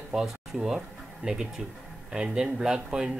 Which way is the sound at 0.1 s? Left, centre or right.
Centre.